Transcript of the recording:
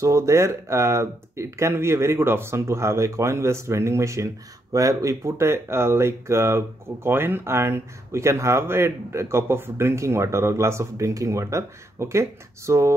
So there it can be a very good option to have a coin based vending machine where we put a coin and we can have a cup of drinking water or glass of drinking water. Okay, so.